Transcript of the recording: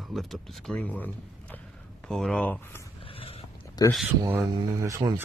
Lift up this green one, pull it off. This one's